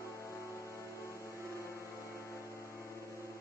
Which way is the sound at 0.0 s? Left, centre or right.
Left.